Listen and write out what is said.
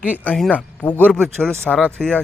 કે અહીંના ભૂગર્ભ જળ સારા થયા.